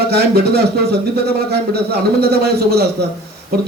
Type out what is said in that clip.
कायम भेटत असतो, संदीप दादा मला कायम भेटत असतात, हनुमान दादा माझ्यासोबत असतात. परंतु.